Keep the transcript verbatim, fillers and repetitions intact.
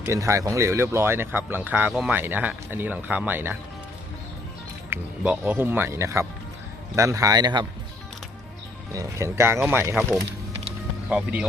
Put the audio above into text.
เปลี่ยนถ่ายของเหลวเรียบร้อยนะครับ หลังคาก็ใหม่นะฮะ อันนี้หลังคาใหม่นะ เบาะก็หุ้มใหม่นะครับ ด้านท้ายนะครับ เนี่ยแขนกลางก็ใหม่ครับผม ขอวิดีโอ